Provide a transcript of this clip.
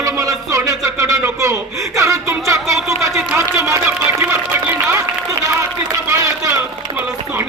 मला सोन्याचं कडं नको, कारण तुमच्या कौतुकाची थाप जर माझ्या पाठीवर पडली ना तर 10 हत्तीचं बळ येतं. मला सोन्या.